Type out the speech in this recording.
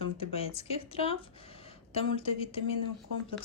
Тибетських трав та мультивітамінним комплексом.